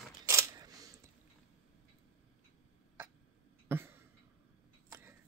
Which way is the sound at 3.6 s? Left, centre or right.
Centre.